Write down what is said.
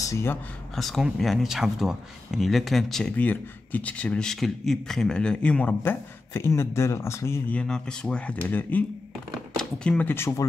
خاصكم يعني تحفظوها. يعني الا كان التعبير كيتكتب على شكل u prime على u مربع، فإن الدالة الأصلية هي ناقص 1 على u. وكما كتشوفوا.